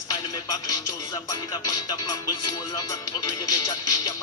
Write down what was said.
Spider me back, chose a pocket, a pocket, a flop, with soul a rock, but reggae me chat.